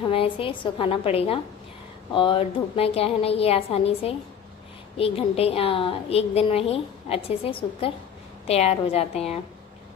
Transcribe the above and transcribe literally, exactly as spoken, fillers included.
हमें इसे सुखाना पड़ेगा। और धूप में क्या है ना, ये आसानी से एक घंटे एक दिन में ही अच्छे से सूख कर तैयार हो जाते हैं।